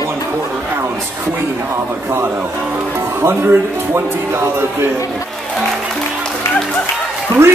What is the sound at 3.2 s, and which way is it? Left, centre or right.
Speech, right.